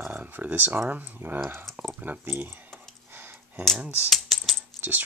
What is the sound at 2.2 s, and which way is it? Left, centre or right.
Speech, right.